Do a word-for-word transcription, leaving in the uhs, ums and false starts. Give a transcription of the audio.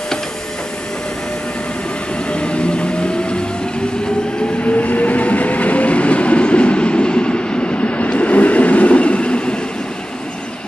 (no speech)